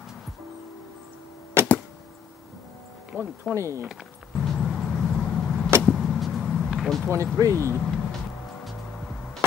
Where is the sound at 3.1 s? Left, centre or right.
Right.